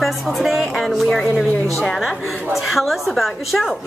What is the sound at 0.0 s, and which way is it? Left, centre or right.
A woman's voice, centre.